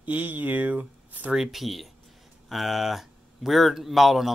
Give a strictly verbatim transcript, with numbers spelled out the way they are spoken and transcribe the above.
E U three P. Uh, weird model number.